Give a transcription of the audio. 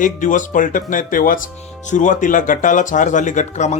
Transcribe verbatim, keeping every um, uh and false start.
एक दिवस पलटत नाही तेव्हाच सुरुवातीला गटालाच हार झाली. गट क्रमांक.